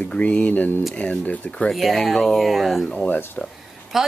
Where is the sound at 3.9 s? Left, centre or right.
Centre.